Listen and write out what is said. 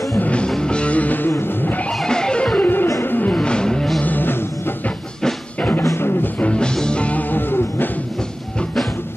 (no speech)